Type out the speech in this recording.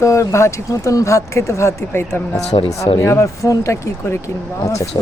তো ঠিক মতন ভাত খেতে ভাতই পাইতাম না। সরি। আমি আবার ফোনটা কি করে কিনবো? আচ্ছা।